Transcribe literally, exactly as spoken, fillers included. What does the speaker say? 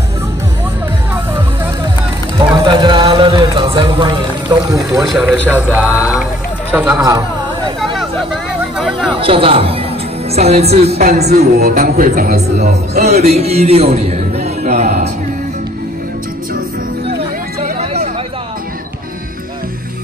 我们大家热烈掌声欢迎东埔国小的校长，校长好。校长，上一次办是我当会长的时候，二零一六年啊。